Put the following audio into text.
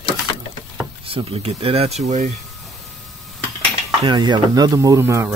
Simply get that out your way. Now you have another motor mount.